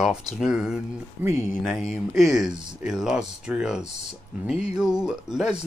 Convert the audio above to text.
Afternoon. Me name is illustrious Neil Leslie.